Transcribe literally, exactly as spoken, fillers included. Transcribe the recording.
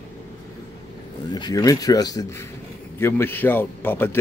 If you're interested, give him a shout. Papa.